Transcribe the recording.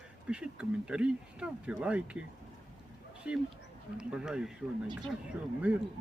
Пишіть коментарі, ставте лайки. Всім бажаю всього найкращого, миру.